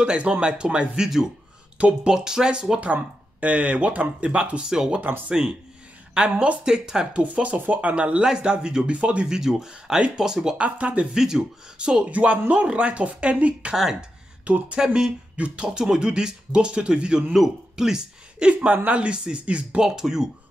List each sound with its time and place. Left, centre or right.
0.0 s speech: right
1.0 s speech: centre; by 4.6 s right
4.6 s speech: centre
7.2 s speech: right
8.2 s speech: centre
9.3 s speech: centre
10.6 s speech: right
11.1 s speech: centre
17.3 s speech: centre
18.5 s speech: right
19.8 s speech: centre